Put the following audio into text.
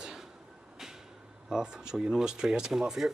Off. So you notice tree has to come off here.